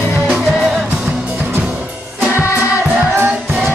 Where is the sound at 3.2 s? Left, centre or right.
Right.